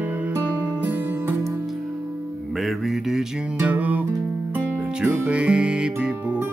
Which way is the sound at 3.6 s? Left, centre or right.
Right.